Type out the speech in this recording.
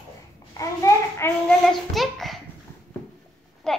And then I'm gonna stick the